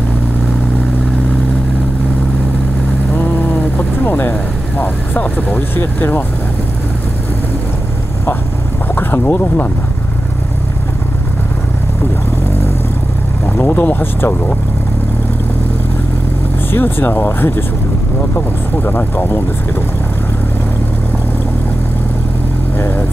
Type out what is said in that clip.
こっちもね、まあ草がちょっと生い茂ってますね。あ、ここから農道なんだ。いいや、農道も走っちゃうぞ。私有地なら悪いでしょうけど、これは多分そうじゃないとは思うんですけど。